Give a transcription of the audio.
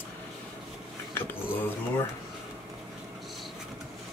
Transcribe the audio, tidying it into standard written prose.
A couple of those more.